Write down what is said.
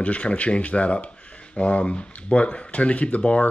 And just kind of change that up. But tend to keep the bar.